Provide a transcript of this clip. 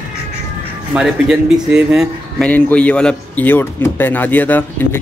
हमारे पिजन भी सेफ हैं। मैंने इनको ये वाला ये पहना दिया था इनके।